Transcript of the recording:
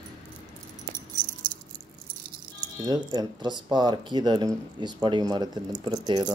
ഇത് എത്ര സ്പാർക്ക് ചെയ്താലും ഈ സ്ഫടികമരത്തിന്റെ പ്രത്യേകത.